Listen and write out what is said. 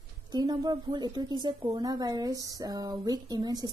3 number ভুল এইটো কি যে corona virus week immune.